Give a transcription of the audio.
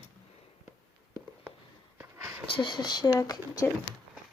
Cieszę się jak.